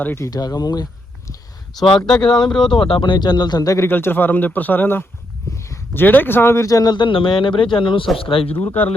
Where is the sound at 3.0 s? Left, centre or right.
Left.